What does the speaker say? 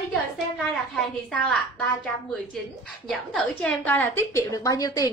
Bây giờ xem like đặt hàng thì sao ạ? 319. Giảm thử cho em coi là tiết kiệm được bao nhiêu tiền.